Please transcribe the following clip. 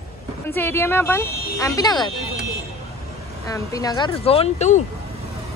कौन से एरिया में अपन? MP Nagar, MP Nagar zone 2।